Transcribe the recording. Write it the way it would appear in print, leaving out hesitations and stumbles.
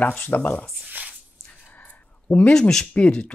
Pratos da balança. O mesmo espírito.